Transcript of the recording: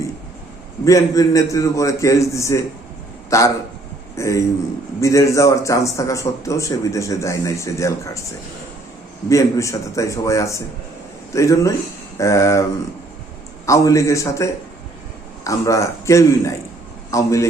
বিএনপির নেত্রীর উপরে কেস দিছে, তার এই বিদেশ যাওয়ার চান্স থাকা সত্ত্বেও সে বিদেশে যায় নাই, সে জেল খাটছে। বিএনপির সাথে তাই সবাই আছে। তো এই জন্যই আওয়ামী লীগের সাথে আমরা কেউই নাই। আওয়ামী লীগ।